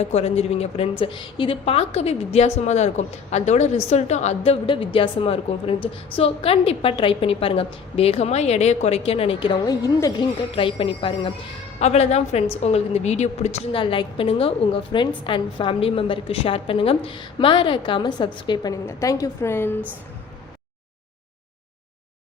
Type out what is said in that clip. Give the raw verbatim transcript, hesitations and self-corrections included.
குறைஞ்சிருவீங்க friends. இது பார்க்கவே வித்தியாசமாக தான் இருக்கும். அதோட ரிசல்ட்டும் அதை விட வித்தியாசமாக இருக்கும் ஃப்ரெண்ட்ஸ். ஸோ கண்டிப்பாக ட்ரை பண்ணி பாருங்கள். வேகமாக எடையை குறைக்க நினைக்கிறவங்க இந்த ட்ரிங்கை ட்ரை பண்ணி பாருங்கள். அவ்வளோதான் ஃப்ரெண்ட்ஸ். உங்களுக்கு இந்த வீடியோ பிடிச்சிருந்தா லைக் பண்ணுங்கள். உங்கள் friends and family மெம்பருக்கு share பண்ணுங்கள். மறக்காமல் சப்ஸ்கிரைப் பண்ணுங்கள். Thank you friends.